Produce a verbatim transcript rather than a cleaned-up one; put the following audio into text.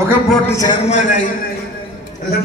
വഖഫ് board ചെയർമാനായി.